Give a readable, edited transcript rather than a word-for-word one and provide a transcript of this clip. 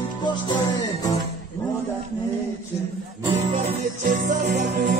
Poštane, odat neće, nikad neće saznati.